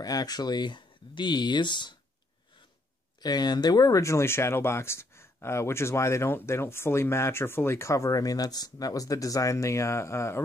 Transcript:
Actually, these, and they were originally shadowboxed, which is why they don't fully match or fully cover. I mean, that was the design the